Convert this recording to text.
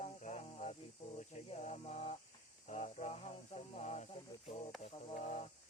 Saṅghaṃ abhipūjayāma. Arahaṃ sammāsambuddho bhagavā,